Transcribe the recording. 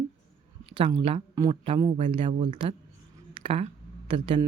चांगला मोठा मोबाईल द्या बोलतात. का तर त्यांना.